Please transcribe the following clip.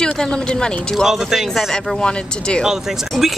Do with unlimited money. Do all the things I've ever wanted to do. All the things. We